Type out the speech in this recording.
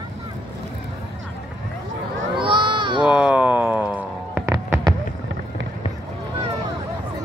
우와.